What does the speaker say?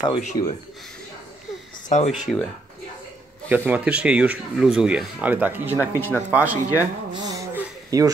Całej siły. Z całej siły. I automatycznie już luzuje. Ale tak, idzie napięcie na twarz, idzie. Już.